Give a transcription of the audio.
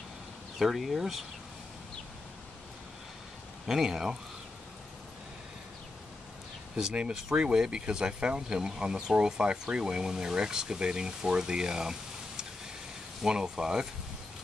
30 years? Anyhow, his name is Freeway because I found him on the 405 freeway when they were excavating for the 105.